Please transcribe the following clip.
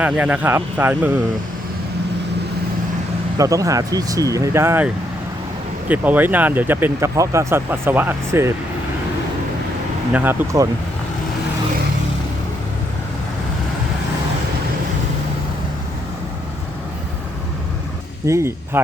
เนี่ยนะครับซ้ายมือ เราต้องหาที่ฉี่ให้ได้ เก็บเอาไว้นานเดี๋ยวจะเป็นกระเพาะปัสสาวะอักเสบ นะครับทุกคน นี่ถ่าย